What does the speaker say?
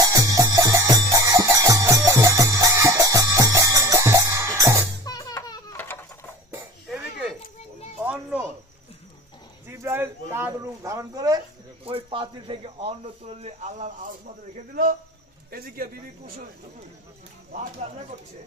এদিকে অন্ন জিব্রাইল কাক রূপ ধারণ করে ওই পাত্রী থেকে অন্ন তুলে আল্লাহর আরশ মধ্যে রেখে দিল। এদিকে বিবি কুসুম ভাত রান্না করছে।